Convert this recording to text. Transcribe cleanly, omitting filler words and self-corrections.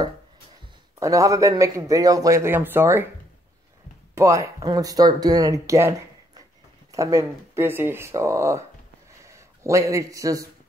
I know I haven't been making videos lately, I'm sorry. But I'm going to start doing it again. I've been busy, so lately it's just